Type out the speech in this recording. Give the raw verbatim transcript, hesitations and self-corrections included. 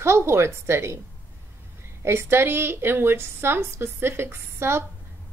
Cohort study. A study in which some specific sub.